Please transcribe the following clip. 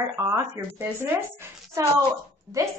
Off your business. So this